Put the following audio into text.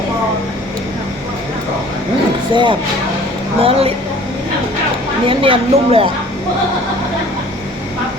แซ่บ เนื้อ เนียนเนียนนุ่มเลยอะ